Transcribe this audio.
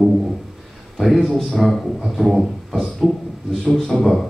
Руку. Порезал сраку о трон, по стуку засек собаку.